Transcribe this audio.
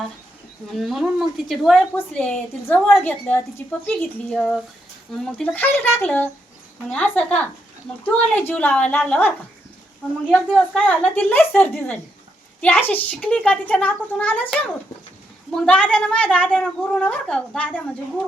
म्हणून मग तिचे डोळे पुसले, तिला जवळ घेतलं, तिची पप्पी घेतली एक, आणि मग तिला खायला टाकलं. मग असं का, मग तो लय जीव लावायला लागला बरं का. पण मग एक दिवस काय झालं, ती लय सर्दी झाली. ती अशी शिकली का तिच्या नाकातून आलं शेंबूड. मग दाद्यानं, माझ्या दाद्यानं, गुरुनं बरं का, दाद्या म्हणजे गुरु.